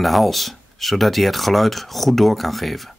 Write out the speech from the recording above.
De hals, zodat hij het geluid goed door kan geven.